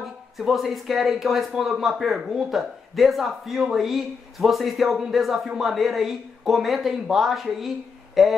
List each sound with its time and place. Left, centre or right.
0.0 s speech: centre